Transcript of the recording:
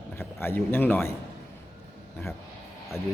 นะครับ อายุยังน้อยนะครับ อายุ